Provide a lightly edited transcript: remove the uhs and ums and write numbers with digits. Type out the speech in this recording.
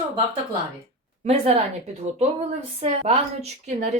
В автоклаві. Ми зарані підготовили все, баночки, нарізали.